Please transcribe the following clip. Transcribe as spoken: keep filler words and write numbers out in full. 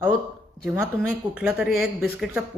अहो, जेव्हा तुम्ही कुठला तरी एक बिस्किटचा.